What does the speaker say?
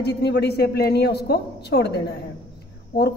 जितनी बड़ी शेप लेनी है उसको छोड़ देना है। और।